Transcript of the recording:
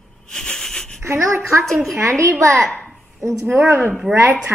Kind of like cotton candy, but it's more of a bread type.